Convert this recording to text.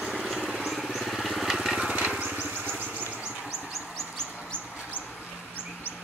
(no speech)